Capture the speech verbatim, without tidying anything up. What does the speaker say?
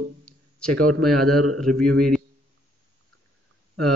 Check out my other review video. Uh,